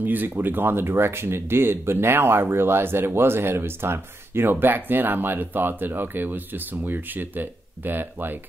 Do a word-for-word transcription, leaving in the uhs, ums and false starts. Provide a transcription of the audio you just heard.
Music would have gone the direction it did. But now I realize that it was ahead of its time. You know, back then I might have thought that, okay, it was just some weird shit that, that like